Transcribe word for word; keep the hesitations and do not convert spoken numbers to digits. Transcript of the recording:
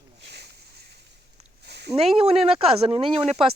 Нині вони наказані, нині вони пасти.